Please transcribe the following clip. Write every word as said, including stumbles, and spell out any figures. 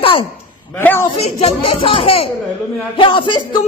काय? हे ऑफिस जनतेचं आहे. हे ऑफिस तुम.